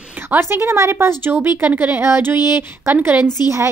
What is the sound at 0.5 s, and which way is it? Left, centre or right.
A woman's voice, right.